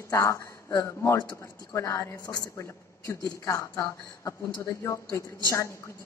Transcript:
Età molto particolare, forse quella più delicata, appunto dagli 8 ai 13 anni, quindi.